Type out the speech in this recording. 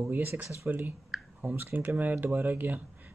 हो गई है successfully. Home screen पे मैं दोबारा गया।